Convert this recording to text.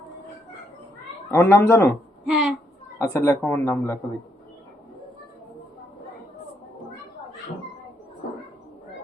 আমার নাম জানো? হ্যাঁ। আচ্ছা লেখো, আমার নাম লেখো দেখি।